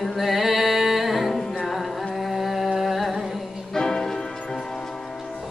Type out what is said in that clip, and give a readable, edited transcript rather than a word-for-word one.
Night.